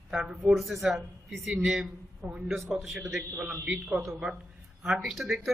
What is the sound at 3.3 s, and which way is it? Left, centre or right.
Speech, centre.